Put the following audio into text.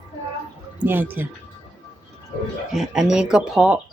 เนี่ยจ้ะ อันนี้ก็เพาะ